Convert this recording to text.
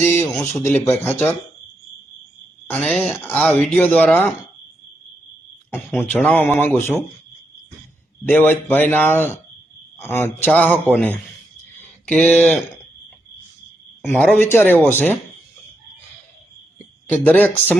હું છું દિલીપભાઈ ખાચર અને આ વિડીયો દ્વારા હું જણાવવા માગું છું દેવાયતભાઈના ચાહકોને કે મારો વિચાર એવો છે કે દરેક.